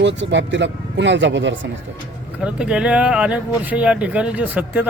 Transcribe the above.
बाबतीला कुणाला जबाबदार समजतो? खरं तर गेल्या अनेक वर्ष या ठिकाणी जे सत्तेत.